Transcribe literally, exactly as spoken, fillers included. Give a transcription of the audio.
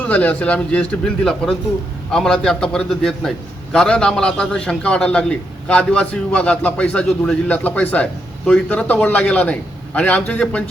झाले असेल. आम्ही G S T bill दिला, परंतु आम्हाला ते आतापर्यंत देत नाहीत. कारण आम्हाला आता तर शंका वाटायला लागली का आदिवासी विभागातला पैसा, जो धुळे जिल्ह्यातला पैसा आहे, तो इतरत्र वळला गेला नाही आणि आमचे जे पंचवीस.